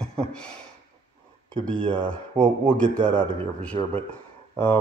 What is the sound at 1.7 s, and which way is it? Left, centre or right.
A man's voice, centre.